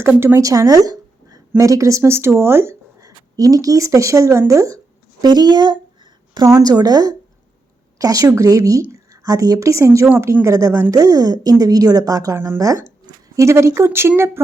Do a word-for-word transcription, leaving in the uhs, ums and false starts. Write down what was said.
Welcome to my channel. Merry Christmas to all. இன்றைக்கி special வந்து பெரிய ப்ரான்ஸோட கேஷ்யூ கிரேவி. அது எப்படி செஞ்சோம் அப்படிங்கிறத வந்து இந்த வீடியோவில் பார்க்கலாம் நம்ம. இது வரைக்கும் சின்ன.